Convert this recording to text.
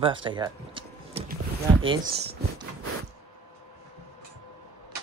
Birthday yet. That is.